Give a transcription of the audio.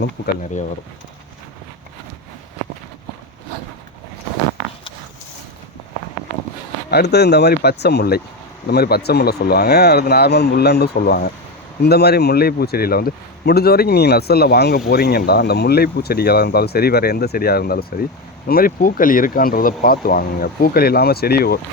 பூக்கள் நிறைய வரும். அடுத்தது இந்த மாதிரி பச்சை முல்லை, இந்த மாதிரி பச்சை முல்லை சொல்லுவாங்க. அடுத்து நார்மல் முல்லைன்னு சொல்லுவாங்க. இந்த மாதிரி முல்லை பூச்செடியில் வந்து முடிஞ்ச வரைக்கும் நீங்கள் நர்சரியில் வாங்க போகிறீங்கன்னா அந்த முல்லை பூச்செடிகளாக இருந்தாலும் சரி, வேறு எந்த செடியாக இருந்தாலும் சரி, இந்த மாதிரி பூக்கள் இருக்கான்றதை பார்த்து வாங்குங்க. பூக்கள் இல்லாமல் செடி